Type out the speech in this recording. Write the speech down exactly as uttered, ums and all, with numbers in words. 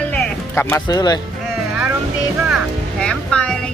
แหละ กลับมาซื้อเลย เอออารมณ์ดีก็แถมไปอะไร